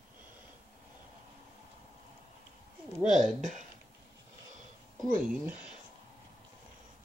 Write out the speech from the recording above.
Red, green.